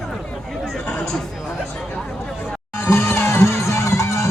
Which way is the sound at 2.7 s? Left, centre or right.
Left.